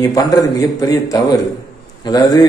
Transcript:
நீங்க பண்றது மிகப்பெரிய தவறு. அதாவது.